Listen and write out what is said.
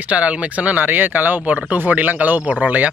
Star அல்மிக்ஸ்னால் நிறைய கலவை போடுறோம், 240லாம் கலவை போடுறோம் இல்லையா?